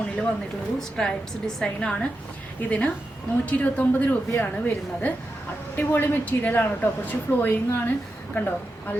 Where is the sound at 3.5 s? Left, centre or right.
Centre.